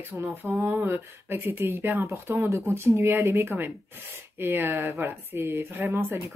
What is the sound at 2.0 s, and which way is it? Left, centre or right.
Speech, right.